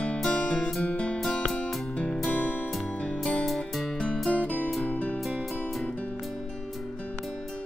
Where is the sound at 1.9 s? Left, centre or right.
Centre.